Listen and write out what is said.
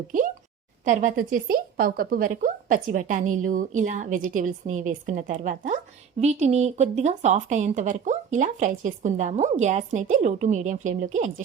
తర్వాత వచ్చేసి పావు కప్పు వరకు పచ్చి బఠానీలు. ఇలా వెజిటేబుల్స్ని వేసుకున్న తర్వాత వీటిని కొద్దిగా సాఫ్ట్ అయ్యేంత వరకు ఇలా ఫ్రై చేసుకుందాము. గ్యాస్ని అయితే లో టు మీడియం ఫ్లేమ్లోకి అడ్జస్ట్.